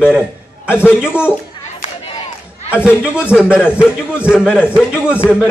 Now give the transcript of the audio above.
A senjugu. A senjugu senbɛrɛ, senjugu senbɛrɛ, senjugu senbɛrɛ.